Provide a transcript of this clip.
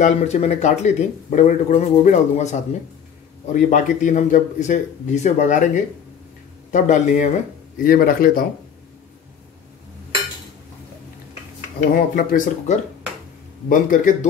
लाल मिर्ची मैंने काट ली थी बड़े बड़े टुकड़ों में, वो भी डाल दूंगा साथ में। और ये बाकी 3 हम जब इसे घी से बघारेंगे तब डालनी है हमें। ये मैं रख लेता हूँ। अब हम अपना प्रेशर कुकर बंद करके 2